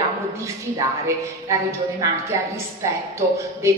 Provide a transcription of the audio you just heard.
Diffidare la Regione Marche al rispetto dei